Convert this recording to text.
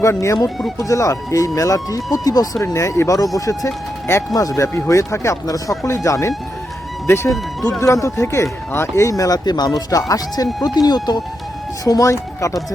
নিয়ামতপুর উপজেলার এই মেলাটি প্রতি বছরের ন্যায় এবারও বসেছে, এক মাস ব্যাপী হয়ে থাকে। আপনারা সকলেই জানেন দেশের দূর দূরান্ত থেকে এই মেলাতে মানুষরা আসছেন, প্রতিনিয়ত সময় কাটাচ্ছেন।